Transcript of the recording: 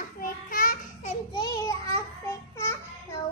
Africa and Africa.